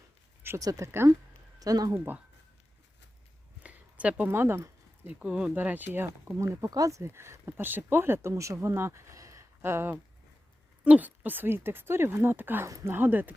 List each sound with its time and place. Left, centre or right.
0.6 s speech: right
0.9 s speech: right
1.5 s speech: right
3.6 s a sound: centre
4.3 s speech: right
5.0 s speech: centre
6.3 s speech: right
10.8 s speech: centre
12.6 s speech: right
13.0 s speech: right